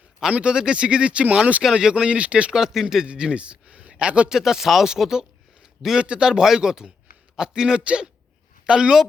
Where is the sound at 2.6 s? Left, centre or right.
Centre.